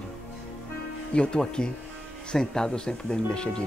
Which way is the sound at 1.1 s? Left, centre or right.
Centre.